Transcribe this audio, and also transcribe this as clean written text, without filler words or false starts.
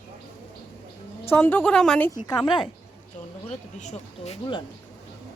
চন্দ্রগোড়া মানে কি কামড়ায়? চন্দ্রগোড়া তো বিষাক্ত, ওগুলো না।